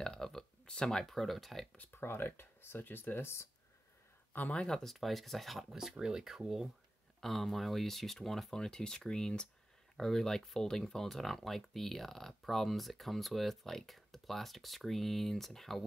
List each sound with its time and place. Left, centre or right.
0.0 s speech: centre
1.8 s speech: left
4.3 s speech: left
4.6 s speech: centre